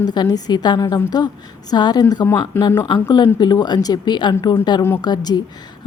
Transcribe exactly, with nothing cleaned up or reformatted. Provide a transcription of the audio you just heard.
ఎందుకని సీత అనడంతో, సార్ ఎందుకమ్మా, నన్ను అంకుల్ అని పిలువు అని చెప్పి అంటూ ఉంటారు ముఖర్జీ.